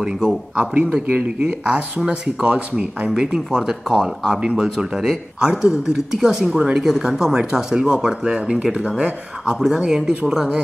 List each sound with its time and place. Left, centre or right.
0.0 s speech: centre
0.6 s a man's voice: right
9.5 s speech: centre
9.8 s speech: centre